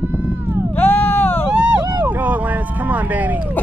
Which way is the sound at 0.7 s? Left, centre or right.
Left.